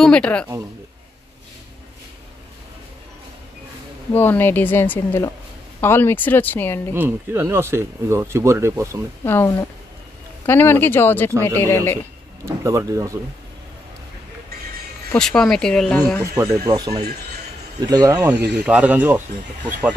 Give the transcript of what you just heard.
2 metre. అవునండి. బాగున్నాయి designs ఇందులో. ఆల్ మిక్స్డ్ వచ్చినాయండి. అన్నీ వస్తాయి. ఇదిగో చిబోరి టైప్ వస్తుంది. అవును, కానీ మనకి georgette material, flower designs, Pushpa material లాగా పుష్ప టైప్ లో వస్తున్నాయి. ఇట్లా కూడా మనకి ఇట్లా ఆర్గంజా వస్తుంది పుష్ప.